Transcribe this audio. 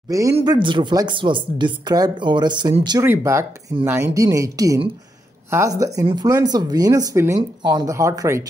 Bainbridge reflex was described over a century back in 1918 as the influence of venous filling on the heart rate.